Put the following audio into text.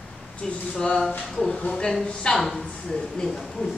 就是说构图跟上一次那个不一。